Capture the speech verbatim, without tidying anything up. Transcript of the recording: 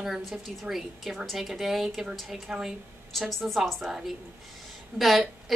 hundred fifty-three, give or take a day, give or take how many chips and salsa I've eaten. But